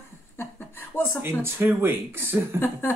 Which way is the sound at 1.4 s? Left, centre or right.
Right.